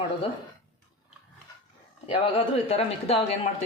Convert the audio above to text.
ಮಾಡೋದು. ಯಾವಾಗಾದರೂ ಈ ಥರ ಮಿಕ್ಕಿದಾಗ ಏನು ಮಾಡ್ತೀವಿ.